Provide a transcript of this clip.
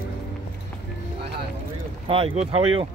Hi, how are you? Hi, good, how are you?